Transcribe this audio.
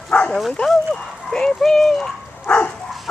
There we go. Pretty, pretty.